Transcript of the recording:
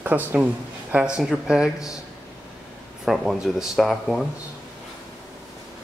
Custom passenger pegs. Front ones are the stock ones.